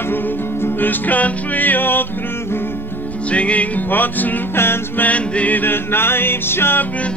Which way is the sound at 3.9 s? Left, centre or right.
Left.